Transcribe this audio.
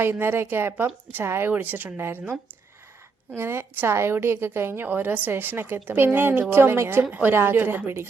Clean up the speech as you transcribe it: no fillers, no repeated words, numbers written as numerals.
വൈകുന്നേരമൊക്കെ ആയപ്പം ചായ കുടിച്ചിട്ടുണ്ടായിരുന്നു. അങ്ങനെ ചായ കുടിയൊക്കെ കഴിഞ്ഞ് ഓരോ സ്റ്റേഷനൊക്കെ എത്തുമ്പോൾ പിന്നെ എനിക്കും അമ്മയ്ക്കും ഒരാഗ്രഹം.